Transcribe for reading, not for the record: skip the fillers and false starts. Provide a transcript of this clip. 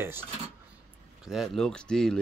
That looks delicious.